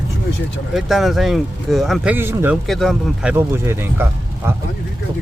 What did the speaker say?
중요시했잖아요. 일단은 사장님 그 한 120 넘게도 한번 밟아보셔야 되니까. 아, 아니 그러니까 이제.